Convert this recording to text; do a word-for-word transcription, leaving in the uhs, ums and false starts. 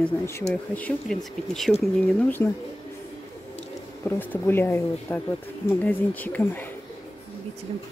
Не знаю, чего я хочу. В принципе, ничего мне не нужно. Просто гуляю вот так вот по магазинчикам. Любителям.